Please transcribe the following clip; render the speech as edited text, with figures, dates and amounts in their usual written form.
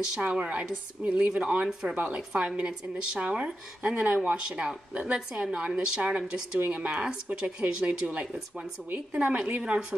Shower, I just leave it on for about like 5 minutes in the shower, and then I wash it out. Let's say I'm not in the shower and I'm just doing a mask, which I occasionally do like this once a week, then I might leave it on for